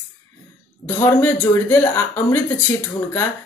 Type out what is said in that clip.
धरमे जोड़ि देल आ अमृत छीट हुनका।